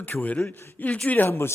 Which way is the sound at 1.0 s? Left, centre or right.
Left.